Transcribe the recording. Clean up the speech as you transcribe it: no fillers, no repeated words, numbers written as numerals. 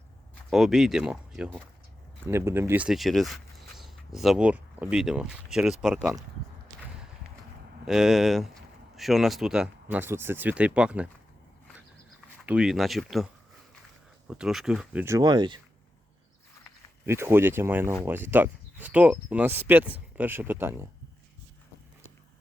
Обійдемо його. Не будемо лізти через забор, обійдемо через паркан. Що у нас тут? У нас тут все цвіте і пахне. Туї начебто потрошки відживають. Відходять, я маю на увазі. Так, хто у нас спец? Перше питання.